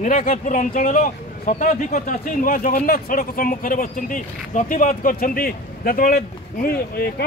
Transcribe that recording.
ନିରାକାରପୁର ଅଞ୍ଚଳର ଶତାଧିକ ଚାଷୀ ନୂଆ ଜଗନ୍ନାଥ ସଡ଼କ ସମ୍ମୁଖରେ ବସିଛନ୍ତି, ପ୍ରତିବାଦ କରିଛନ୍ତି। ଯେତେବେଳେ।